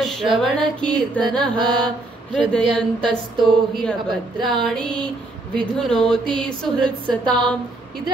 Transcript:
ಶ್ರವಣಕೀರ್ತನಃ ಹೃದಯಂತಸ್ಥೋ ಹಿ ಅಭದ್ರಾಣಿ ವಿಧುನೋತಿ ಸುಹೃತ್ಸತಾಂ. ಇದರ.